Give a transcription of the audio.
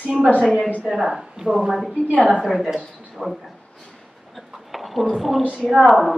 Σύμπασα η αριστερά, δογματικοί και αναθεωρητές, εισαγωγικά. Ακολουθούν σειρά.